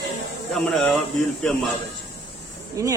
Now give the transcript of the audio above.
કે અમને આ બિલ કેમ આવે છે? એને.